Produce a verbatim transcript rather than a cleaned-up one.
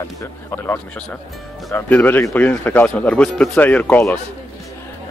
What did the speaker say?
Valgyti, o dalyvauti mišiose. Tada Tai dabar žiūrėkit, pagrindinis klausimas, ar bus pica ir kolos?